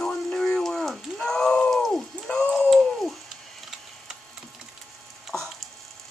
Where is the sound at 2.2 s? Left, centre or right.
Centre.